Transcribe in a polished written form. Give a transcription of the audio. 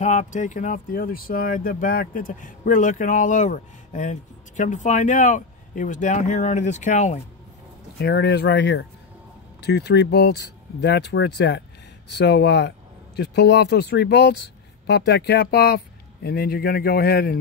Top, taking off the other side, the back, we're looking all over. And come to find out, it was down here under this cowling. Here it is right here. 2, 3 bolts, that's where it's at. So just pull off those 3 bolts, pop that cap off, and then you're going to go ahead and